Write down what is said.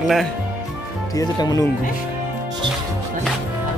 Nah, dia sedang menunggu.